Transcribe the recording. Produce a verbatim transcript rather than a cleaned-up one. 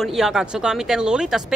Ja katsokaa, miten Lolita.